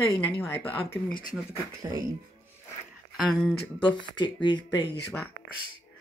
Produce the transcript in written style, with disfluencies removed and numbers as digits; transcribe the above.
Clean anyway, but I've given it another good clean and buffed it with beeswax.